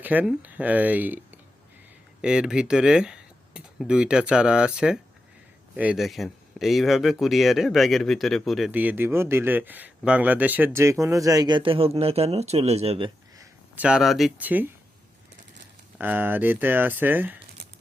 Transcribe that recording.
দেখেন, এই এর ভিতরে দুইটা চারা আছে। এই দেখেন, এইভাবে কুরিয়ারে ব্যাগের ভিতরে পুরে দিয়ে দিব, দিলে বাংলাদেশের যে কোনো জায়গাতে হোক না কেন চলে যাবে। চারা দিচ্ছি, আর এতে আছে।